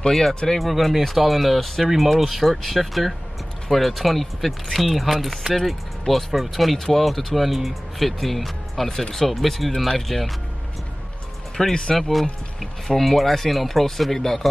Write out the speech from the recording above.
But yeah, today we're going to be installing the SiriMoto short shifter for the 2015 Honda Civic. Well, it's for 2012 to 2015 Honda Civic. So basically the knife jam. Pretty simple from what I seen on ProCivic.com.